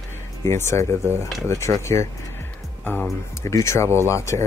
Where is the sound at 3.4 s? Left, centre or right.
Left.